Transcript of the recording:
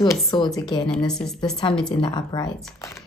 Two of Swords again, and this time it's in the upright.